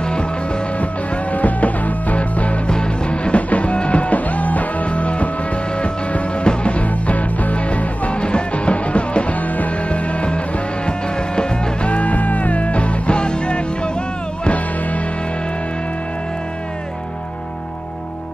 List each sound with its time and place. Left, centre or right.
0.0 s music: left
0.7 s music: left
2.7 s music: left
14.4 s music: left